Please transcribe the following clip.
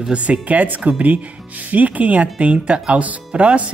Você quer descobrir? Fiquem atentos aos próximos.